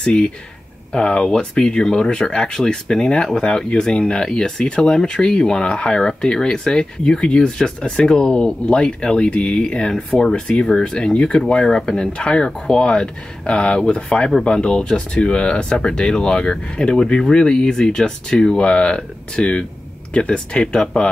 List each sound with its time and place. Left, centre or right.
0.0 s speech: centre